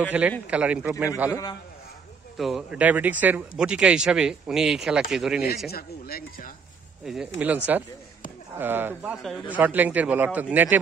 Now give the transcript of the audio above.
খেলেন, খেলার ইমপ্রুভমেন্ট ভালো। তো ডায়াবেটিক্সের বটিকা হিসাবে উনি এই খেলাকে ধরে নিয়েছেন। এই যে মিলন স্যার, শর্ট লেংথের বল, অর্থাৎ নেটে।